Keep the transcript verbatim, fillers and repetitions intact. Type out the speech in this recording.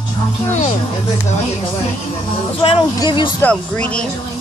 Hmm. That's why I don't give you stuff, greedy.